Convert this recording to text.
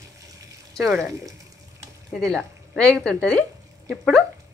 చూడండి, ఇది ఇలా వేగుతుంటుంది. ఇప్పుడు.